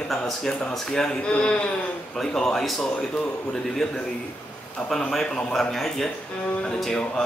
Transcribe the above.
Tanggal sekian, tanggal sekian gitu. Apalagi kalau ISO itu udah dilihat dari apa namanya penomorannya aja. Ada COA.